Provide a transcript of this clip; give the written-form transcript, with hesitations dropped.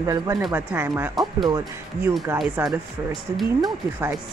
Well, whenever time I upload, you guys are the first to be notified.